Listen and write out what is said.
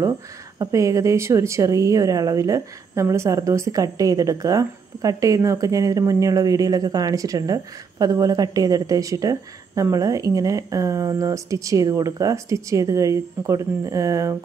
അപ്പോൾ ഏകദേശം ഒരു ചെറിയ ഒരളവിൽ നമ്മൾ സർദോസി കട്ട് ചെയ്തെടുക്കുക. കട്ട് ചെയ്യുന്നതൊക്കെ ഞാൻ ഇതിന് മുന്നേയുള്ള വീഡിയോയിലൊക്കെ കാണിച്ചിട്ടുണ്ട്. അപ്പോൾ അതുപോലെ കട്ട് ചെയ്തെടുത്ത് വെച്ചിട്ട് നമ്മൾ ഇങ്ങനെ ഒന്ന് സ്റ്റിച്ച് ചെയ്ത് കൊടുക്കുക. സ്റ്റിച്ച് ചെയ്ത്.